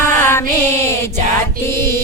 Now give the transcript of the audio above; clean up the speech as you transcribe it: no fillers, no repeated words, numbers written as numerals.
મે જાતી.